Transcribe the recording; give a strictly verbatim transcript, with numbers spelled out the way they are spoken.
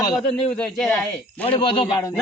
બધો નહીં ઉતરે છે આ એ. બોડી બોધો.